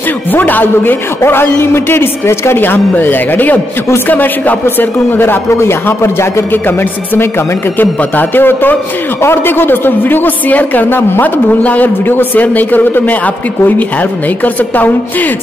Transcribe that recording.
वो डाल दोगे और unlimited scratch card यहाँ मिल जाएगा, ठीक है। उसका मैं ट्रिक आपको शेयर करूंगा अगर आप लोग यहाँ पर जाकर के कमेंट सेक्शन में कमेंट करके बताते हो तो। और देखो दोस्तों, वीडियो को शेयर करना मत भूलना, अगर वीडियो को शेयर नहीं करोगे तो मैं आपकी कोई भी हेल्प नहीं कर सकता हूं।